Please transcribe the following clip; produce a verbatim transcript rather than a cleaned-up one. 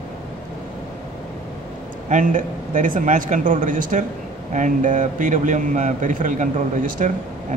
And there is a match control register and uh, P W M uh, peripheral control register.